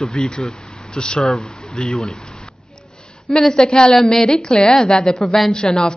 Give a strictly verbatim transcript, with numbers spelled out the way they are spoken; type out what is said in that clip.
Vehicle to serve the unit. Minister Keller made it clear that the prevention of